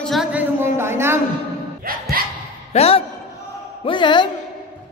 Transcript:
Sát thi thủ môn Đại Nam. Rất nguy hiểm.